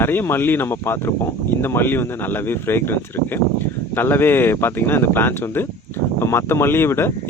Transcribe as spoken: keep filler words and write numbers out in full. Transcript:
நிறைய மல்லி நம்ம பார்த்துருப்போம். இந்த மல்லி வந்து நல்லாவே ஃப்ரேக்ரன்ஸ் இருக்குது. நல்லாவே பார்த்திங்கன்னா இந்த பிளான்ட்ஸ் வந்து மற்ற மல்லியை விட.